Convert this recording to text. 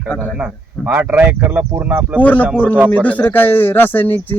झाला ना? 18 एकरला पूर्ण आपलं कृषी अमृत पूर्ण पूर्ण मी वापरलेलं दुसरं काय रासायनिकची.